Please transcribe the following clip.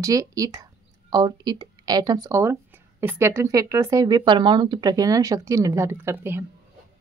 जे, इथ और इथ एटम्स और स्कैटरिंग फैक्टर्स है, वे परमाणु की प्रकीर्णन शक्ति निर्धारित करते हैं।